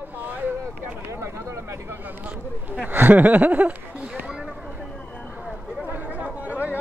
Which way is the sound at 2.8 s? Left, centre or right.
Right.